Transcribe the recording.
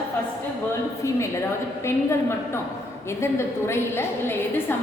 First world female, அதாவது பெண்கள் மட்டும் எந்தெந்த துறையில் இல்லை எது.